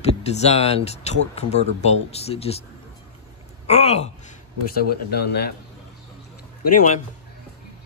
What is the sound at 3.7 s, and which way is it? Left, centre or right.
Speech, left.